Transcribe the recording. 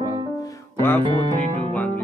1 1 4 3 2 1 3။